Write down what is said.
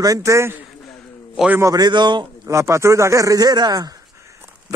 20. Hoy hemos venido la patrulla guerrillera.